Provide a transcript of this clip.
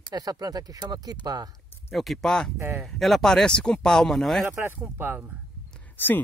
Essa planta aqui chama quipá. É o quipá? É. Ela parece com palma, não é? Ela parece com palma. Sim.